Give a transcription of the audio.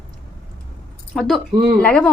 వద్దు, ఇలాగే.